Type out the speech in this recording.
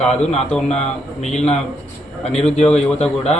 కాదు, నాతో ఉన్న మిగిలిన నిరుద్యోగ యువత కూడా.